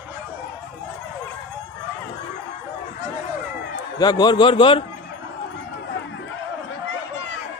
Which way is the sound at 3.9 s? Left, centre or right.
Centre.